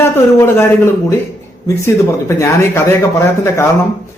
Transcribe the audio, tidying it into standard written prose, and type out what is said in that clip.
ഒരുപാട് കാര്യങ്ങളും കൂടി മിക്സ് ചെയ്ത് പറഞ്ഞു. ഇപ്പൊ ഞാൻ ഈ കഥയൊക്കെ പറയാത്തതിന്റെ കാരണം,